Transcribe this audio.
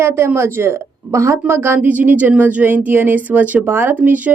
તેમજ મહાત્મા ગાંધીજીની જન્મ જયંતિ અને સ્વચ્છ ભારત મિશન.